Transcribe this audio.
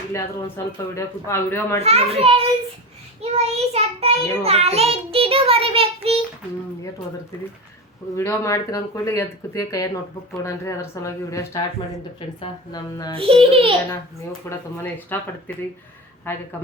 ಇಲ್ಲಾದ್ರೂ ಒಂದು ಸ್ವಲ್ಪ ವಿಡಿಯೋ ಮಾಡ್ತೀನಿ ಅಂದ್ರೆ. ಇವ ಈ ಸದ್ದ ಇದು ಕಾಲೇ ಇದ್ದಿದ್ದು ಬರಬೇಕ್ರಿ. ಏಟ್ ಓದಿರ್ತೀವಿ. ವಿಡಿಯೋ ಮಾಡ್ತೀನಿ ಅಂದ್ಕೊಳ್ಳಿ, ಎದ್ದು ಕುತ್ತಿಗೆ ಕೈಯಾಗ ನೋಟ್ಬುಕ್ ತೊಗೊಳನ್ರಿ. ಅದ್ರ ಸಲುವಾಗಿ ವಿಡಿಯೋ ಸ್ಟಾರ್ಟ್ ಮಾಡೀನಿ ಫ್ರೆಂಡ್ಸ. ನಮ್ಮ ವಿಡಿಯೋನ ನೀವು ಕೂಡ ತುಂಬಾ ಇಷ್ಟಪಡ್ತೀರಿ. ಹಾಗೆ.